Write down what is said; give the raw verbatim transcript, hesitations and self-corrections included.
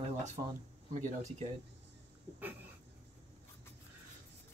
Less fun. I'm gonna get O T K'd.